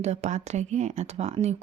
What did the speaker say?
ಪಾತ್ರೆಗೆ ಅಥವಾ ನೀವು.